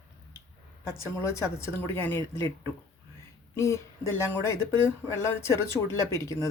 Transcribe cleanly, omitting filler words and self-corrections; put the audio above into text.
പച്ചമുളക് ചതച്ചതും കൂടി ഞാൻ ഇതിലിട്ടു. ഇനി ഇതെല്ലാം കൂടെ ഇതിപ്പോൾ വെള്ളം ചെറു ചൂടിലാണ് ഇരിക്കുന്നത്.